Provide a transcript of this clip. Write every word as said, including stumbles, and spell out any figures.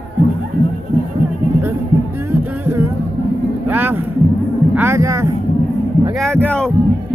Uh, uh, uh, uh. I got, I gotta go.